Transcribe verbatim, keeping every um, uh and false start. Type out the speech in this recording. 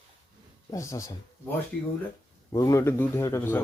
বেচতেছেন। বয়স কি গরুটার? গরু ওটা দুধ হয়, ওটা।